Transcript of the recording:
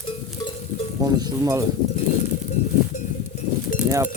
Konuşulmalı. Ne yap?